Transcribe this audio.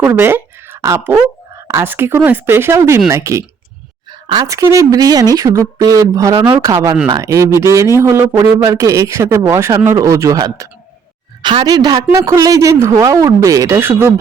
করবে, আপু আজকে কোনো স্পেশাল দিন নাকি? আজকের এই বিরিয়ানি শুধু পেট ভরানোর খাবার না, এই বিরিয়ানি হলো পরিবারকে একসাথে বসানোর অজুহাত। হাঁড়ির ঢাকনা খুললেই যে ধোঁয়া উঠবে, এটা শুধু